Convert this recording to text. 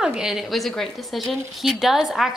And it was a great decision. He does